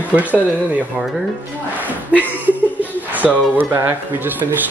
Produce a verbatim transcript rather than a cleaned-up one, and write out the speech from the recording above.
Push that in any harder? What? So we're back. We just finished